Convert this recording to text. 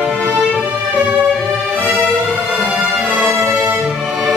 (no speech)